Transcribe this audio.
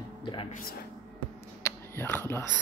Granted, sir. Yeah, khalas.